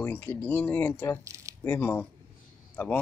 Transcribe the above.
O inquilino e entra o irmão, tá bom?